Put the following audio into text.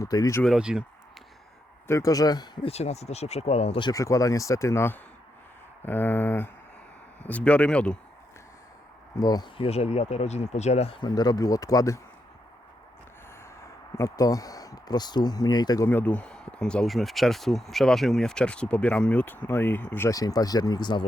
Do tej liczby rodzin. Tylko że wiecie, na co to się przekłada? No to się przekłada niestety na zbiory miodu. Bo jeżeli ja te rodziny podzielę, będę robił odkłady, no to po prostu mniej tego miodu, tam załóżmy w czerwcu, przeważnie u mnie w czerwcu pobieram miód, no i wrzesień, październik znowu.